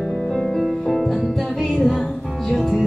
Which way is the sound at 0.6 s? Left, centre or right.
Centre.